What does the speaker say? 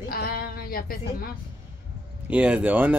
Ah, ya pesa más. ¿Y desde dónde?